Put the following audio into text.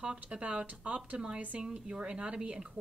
Talked about optimizing your anatomy and